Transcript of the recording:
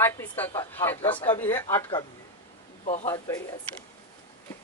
8 piece का। हाँ, 10 का भी है, 8 का भी है। बहुत बढ़िया सर।